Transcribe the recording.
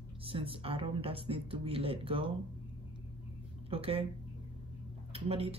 Since autumn, that's need to be let go. Okay? Somebody.